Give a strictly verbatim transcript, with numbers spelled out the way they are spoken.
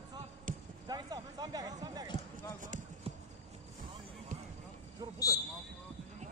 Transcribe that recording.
Бягай сам, сам бягай, сам бягай. Жоро, бутай.